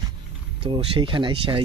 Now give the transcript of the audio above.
তো সেইখানে আইসা।